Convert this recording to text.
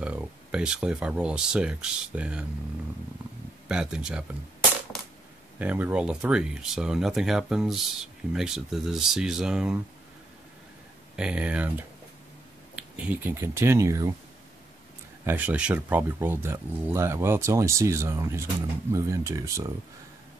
So basically, if I roll a 6, then bad things happen. And we roll a 3, so nothing happens. He makes it to the C zone, and he can continue. Actually, I should have probably rolled that. Well, it's only C zone he's going to move into, so.